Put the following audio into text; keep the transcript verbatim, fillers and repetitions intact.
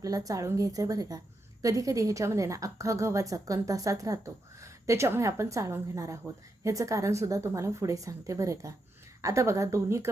आपल्याला चाळून घ्यायचं आहे बरं का. कधी कधी ह्याच्यामध्ये ना अख्खा गव्हाचा कण तसाच राहतो, त्याच्यामुळे आपण चाळून घेणार आहोत. ह्याचं कारणसुद्धा तुम्हाला पुढे सांगते बरं का. आता बघा, दोन्ही.